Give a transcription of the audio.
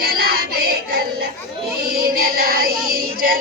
ಜಲ ಬೇಕಲ್ಲ, ಈ ನೆಲ ಈ ಜಲ.